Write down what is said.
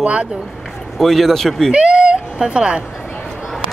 Hoje em dia da Shopee. Pode falar.